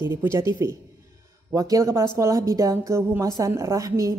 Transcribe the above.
Di Puja TV. Wakil Kepala Sekolah Bidang Kehumasan Rahmi.